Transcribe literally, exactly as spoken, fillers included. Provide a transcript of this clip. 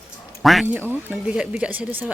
Ayan niyo, oh. Nagbiga-biga siya doon sa.